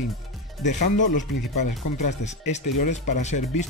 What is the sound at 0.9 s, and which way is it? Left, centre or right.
Speech, left.